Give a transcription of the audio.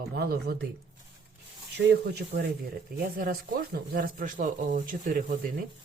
Мало води. Що я хочу перевірити? Я зараз кожну, зараз пройшло 4 години.